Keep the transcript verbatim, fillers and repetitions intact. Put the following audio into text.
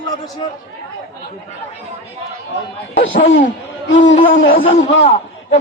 সেই ইন্ডিয়ান এজেন্টরা।